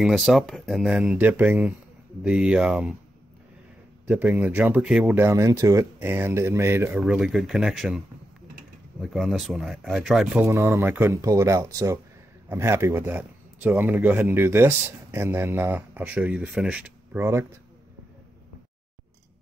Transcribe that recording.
This up and then dipping the jumper cable down into it, and it made a really good connection. Like on this one, I tried pulling on them, I couldn't pull it out, so I'm happy with that. So I'm going to go ahead and do this, and then I'll show you the finished product.